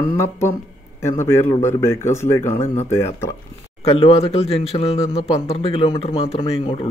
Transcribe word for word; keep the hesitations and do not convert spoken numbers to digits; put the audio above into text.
മണ്ണപ്പം എന്ന പേരിലുള്ള ഒരു ബേക്കേഴ്സിലേക്കാണ് ഇന്നത്തെ യാത്ര. കല്ലുവാതുക്കൽ ജംഗ്ഷനിൽ നിന്ന് പന്ത്രണ്ട് കിലോമീറ്റർ മാത്രമേ ഇങ്ങോട്ടുള്ളൂ.